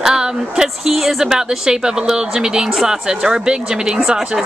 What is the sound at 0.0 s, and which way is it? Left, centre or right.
A woman's voice, centre.